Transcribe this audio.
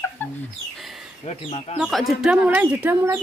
Ya dimakan. Lah kok jeda mulai.